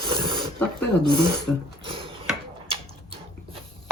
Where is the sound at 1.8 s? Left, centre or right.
Centre.